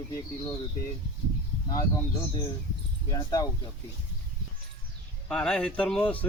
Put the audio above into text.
રૂપિયા કિલો રીતે ના તો આમ જોઉં તો વેણતા આવું ચોકથી. મારા ખેતરમાં.